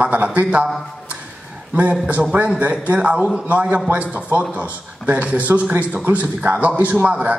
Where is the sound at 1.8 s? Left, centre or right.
Right.